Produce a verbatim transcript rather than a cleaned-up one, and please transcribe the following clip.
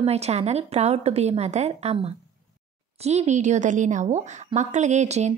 My channel proud to be a mother ಅಮ್ಮ. ಈ ವಿಡಿಯೋದಲ್ಲಿ ನಾವು ಮಕ್ಕಳಿಗೆ ಜೇನು.